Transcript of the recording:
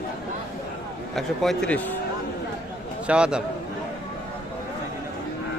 135 চাওয়া দাম।